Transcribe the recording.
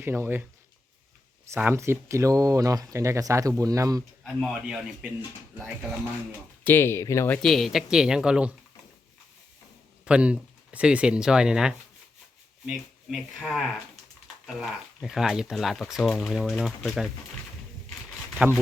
พี่น้องเอ้ย 30 กิโลเนาะ จั่งใดก็สาธุบุญนำ อันหม้อเดียวนี่เป็นหลายกะละมังอยู่ เจ้ พี่น้องเอ้ย เจ้ จักเจ้หยังก็ลุง เพิ่นซื้อเส้นซอยนี่นะ แม่ค้าตลาด แม่ค้าอยู่ตลาดปากซองพี่น้องเอ้ยเนาะ เพิ่นก็ทำบุญ